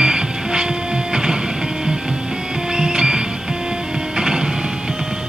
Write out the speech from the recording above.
(no speech)